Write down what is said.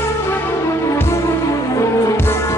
(no speech)